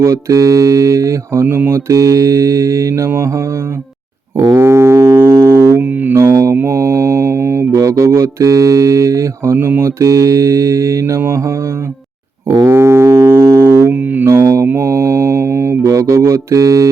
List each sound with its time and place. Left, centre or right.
0.0 s mantra: right
1.9 s mantra: right
4.5 s music: right
5.8 s music: right
6.1 s mantra: right
11.3 s speech: right
12.6 s music: right
13.9 s music: centre
14.3 s mantra: right